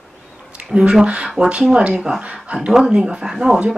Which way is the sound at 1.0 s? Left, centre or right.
Right.